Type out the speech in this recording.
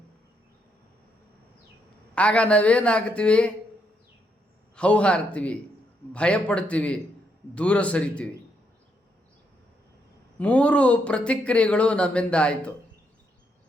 ಆಗ ನಾವೇನಾಗ್ತೀವಿ? ಹೌಹಾರ್ತೀವಿ, ಭಯಪಡ್ತೀವಿ, ದೂರ ಸರಿತೀವಿ. ಮೂರು ಪ್ರತಿಕ್ರಿಯೆಗಳು ನಮ್ಮಿಂದ ಆಯಿತು.